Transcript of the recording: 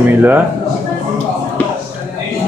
Ilə.